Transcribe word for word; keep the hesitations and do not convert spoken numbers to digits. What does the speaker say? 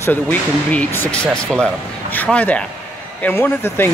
so that we can be successful at them. Try that. And one of the things